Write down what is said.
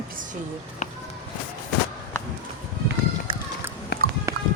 Pis şey yeyir.